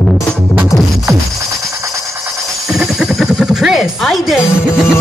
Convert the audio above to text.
Chris Aiden.